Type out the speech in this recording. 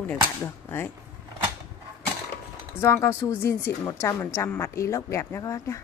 Để gạt được. Đấy. Gioăng cao su zin xịn 100%, mặt inox đẹp nhá các bác nhá.